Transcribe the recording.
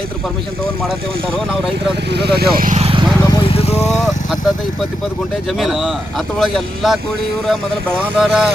ರೈತರು ಪರ್ಮಿಷನ್ ತಗೊಂಡ್ ಮಾಡತ್ತೇವೆ ಅಂತಾರೋ, ನಾವು ರೈತರು ಅದಕ್ಕೆ ವಿರೋಧ ಅದೇವು. ಮತ್ತು ನಮ್ಮ ಇದ್ದಿದ್ದು 10 10 20 20 ಗುಂಟೆ ಜಮೀನು, ಅದ್ರೊಳಗೆ ಎಲ್ಲಾ ಕೂಡಿ ಇವ್ರ ಮೊದಲು ಬೆಳಗಾವದವರ.